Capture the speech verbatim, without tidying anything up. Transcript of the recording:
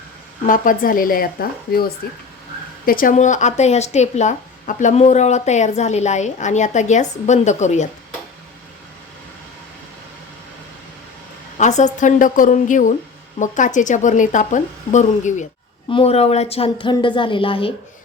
मापात झालेला आहे आता व्यवस्थित. त्याच्यामुळं आता ह्या स्टेपला आपला मोरावळा तयार झालेला आहे आणि आता गॅस बंद करूयात. असाच थंड करून घेऊन मग काचेच्या बरणीत आपण भरून घेऊयात. मोरावळा छान थंड झालेला आहे.